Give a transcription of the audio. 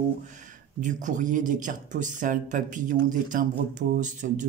Du courrier, des cartes postales, papillons, des timbres-postes,